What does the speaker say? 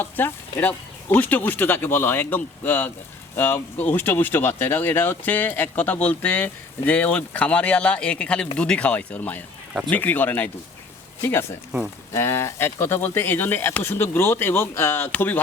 বাচ্চা, এটা হুষ্টপুষ্ট যাকে বলা হয়, একদম হুষ্টপুষ্ট বাচ্চা। এটা এটা হচ্ছে এক কথা বলতে যে ওই খামারিওয়ালা একে খালি দুধই খাওয়াইছে ওর মায়ের, বিক্রি করে নাই দুধ, ঠিক আছে। এক কথা বলতে এই জন্য এত সুন্দর গ্রোথ এবং খুবই।